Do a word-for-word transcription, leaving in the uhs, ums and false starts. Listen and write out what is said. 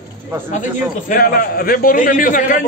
Μα δεν είναι το θέμα. Ναι, αλλά δεν μπορούμε εμείς να κάνουμε.